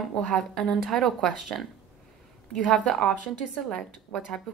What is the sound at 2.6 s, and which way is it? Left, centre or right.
Speech, centre.